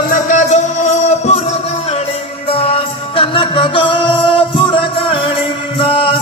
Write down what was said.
ಕನಕ ಗೋಪುರಗಳಿಂದ, ಕನಕ ಗೋಪುರಗಳಿಂದ.